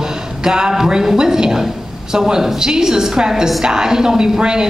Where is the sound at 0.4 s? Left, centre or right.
Centre.